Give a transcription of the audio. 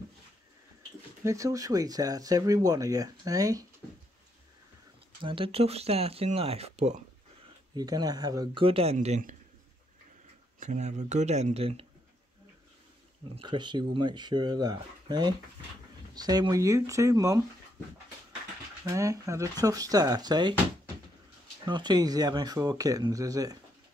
Little sweethearts, every one of you, eh? Had a tough start in life, but you're going to have a good ending. Gonna have a good ending. And Chrissy will make sure of that, eh? Same with you too, Mum. Eh? Had a tough start, eh? Not easy having four kittens, is it?